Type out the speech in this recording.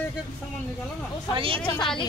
एक एक सामान निकालो ना। और ये साली।